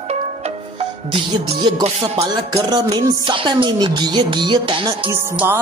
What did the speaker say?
දිය දිය ගොස පල කරමින් සපැමිණි ගිය ගිය තැන ඉස්වා.